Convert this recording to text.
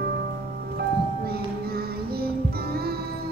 When I am down.